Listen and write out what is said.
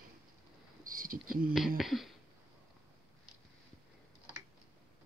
Серединную.